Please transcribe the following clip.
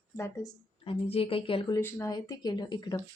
That is, आणि जे काही कॅल्क्युलेशन आहे ते केलं इकडं.